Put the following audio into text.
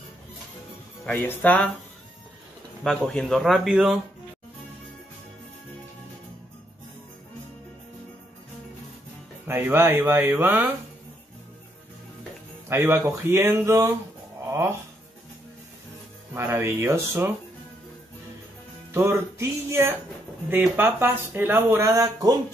Ahí está. Va cogiendo rápido. Ahí va, ahí va, ahí va. Ahí va cogiendo. Oh, maravilloso. Tortilla de papas elaborada con